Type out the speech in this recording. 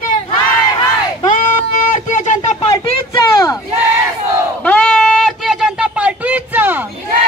भारतीय जनता पार्टीचा, भारतीय जनता पार्टीचा.